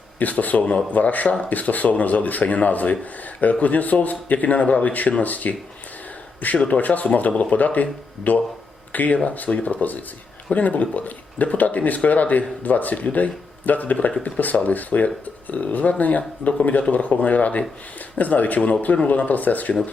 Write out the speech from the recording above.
І стосовно Вараша, і стосовно залишення назви Кузнєцовськ, які не набрали чинності. Ще до того часу можна було подати до Києва свої пропозиції. Вони не були подані. Депутати міської ради, 20 людей, 20 депутатів підписали своє звернення до Комітету Верховної Ради. Не знаю, чи воно вплинуло на процес, чи не.